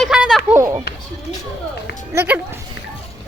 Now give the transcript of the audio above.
এখানে দেখো। Look at.